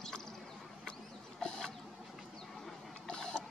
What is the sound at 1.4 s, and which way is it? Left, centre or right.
Chicken, centre.